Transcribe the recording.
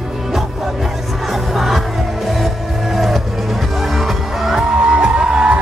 Non potrei scappare.